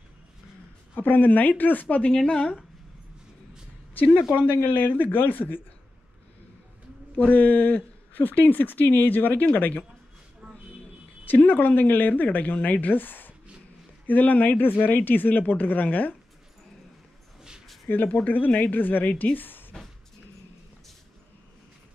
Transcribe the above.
அப்புறம் அந்த night dress பார்த்திங்கன்னா சின்ன குழந்தைங்கள்லேருந்து கேர்ள்ஸுக்கு ஒரு 15-16 ஏஜ் வரைக்கும் கிடைக்கும். சின்ன குழந்தைங்கள்லேருந்து கிடைக்கும் நைட் ட்ரெஸ். இதெல்லாம் night dress varieties இதில் போட்டிருக்கிறாங்க. இதில் போட்டிருக்கிறது night dress varieties.